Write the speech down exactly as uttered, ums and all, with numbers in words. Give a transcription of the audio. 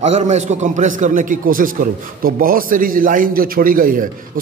अगर मैं इसको कंप्रेस करने की कोशिश करूं तो बहुत सारी लाइन जो छोड़ी गई है।